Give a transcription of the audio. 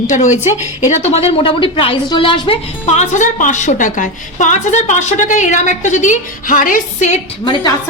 রয়েছে, এটা তোমাদের মোটামুটি প্রাইসে চলে আসবে 5500 টাকায়। 5500 টাকায় এরম একটা যদি হাড়ের সেট, মানে।